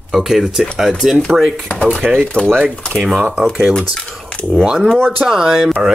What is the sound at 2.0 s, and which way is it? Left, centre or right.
Speech, centre.